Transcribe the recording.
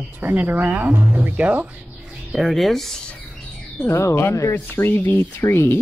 Turn it around. Here we go. There it is. Oh, Ender 3V3.